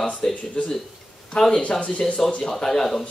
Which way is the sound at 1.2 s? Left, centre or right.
Left.